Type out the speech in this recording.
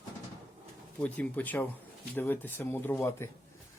Потім почав дивитися, мудрувати.